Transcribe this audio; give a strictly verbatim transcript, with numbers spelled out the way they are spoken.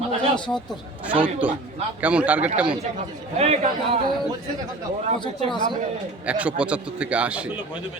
সত্তর। সত্তর। কেমন টার্গেট কেমন? পঁচাত্তর আছে। একশো পঁচাত্তর থেকে আশি।